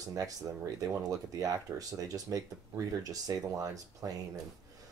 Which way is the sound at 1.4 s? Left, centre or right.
Right.